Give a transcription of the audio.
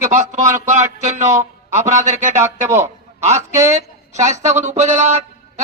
বাস্তবায়ন করার জন্য আপনাদেরকে ডাক দেব। আজকে শায়েস্তাগঞ্জ উপজেলার।